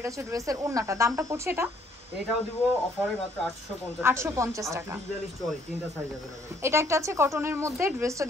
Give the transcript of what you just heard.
এটা হচ্ছে ড্রেসের ওড়নাটা, দামটা পড়ছে এটা? এটাও দিব অফারে মাত্র 850। 850 টাকা। 38, 42, 44 তিনটা সাইজ অ্যাভেলেবল। এটা একটা আছে কটনের মধ্যে, ড্রেসটা।